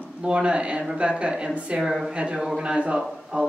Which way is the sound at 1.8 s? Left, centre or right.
Centre.